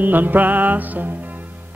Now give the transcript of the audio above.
An prasa.